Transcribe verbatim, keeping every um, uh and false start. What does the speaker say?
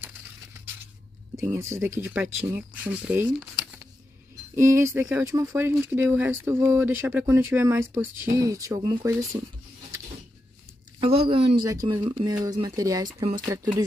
Tem esses daqui de patinha que eu comprei. E esse daqui é a última folha, gente, que daí o resto eu vou deixar pra quando eu tiver mais post-it, alguma coisa assim. Eu vou organizar aqui meus, meus materiais pra mostrar tudo.